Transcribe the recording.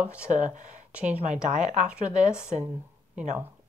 To change my diet after this and, you know,